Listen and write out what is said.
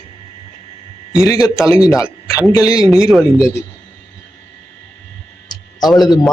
இறுகத் தழுவினாள். கண்களில் நீர் வழிந்தது. அவளது.